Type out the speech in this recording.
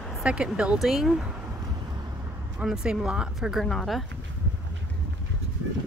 Second building on the same lot for Granada.